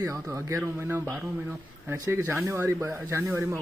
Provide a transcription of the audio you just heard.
આવતો 11મો મહિનો, 12મો મહિનો અને છેક જાન્યુઆરીમાં.